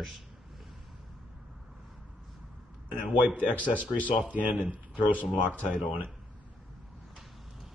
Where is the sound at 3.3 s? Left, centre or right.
Left.